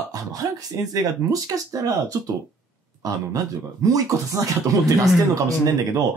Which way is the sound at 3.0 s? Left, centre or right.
Right.